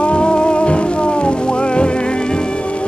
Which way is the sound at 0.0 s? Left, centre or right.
Left.